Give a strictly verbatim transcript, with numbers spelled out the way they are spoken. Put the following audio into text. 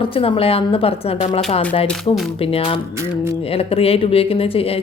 കുറച്ച് നമ്മളെ അന്ന് പറിച്ച് നട്ട നമ്മളെ കാന്താരിക്കും പിന്നെ ഇലക്കറിയായിട്ട് ഉപയോഗിക്കുന്ന.